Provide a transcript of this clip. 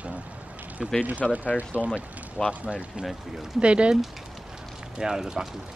Because they just got their tires stolen like last night or 2 nights ago. They did? Yeah, out of the back of the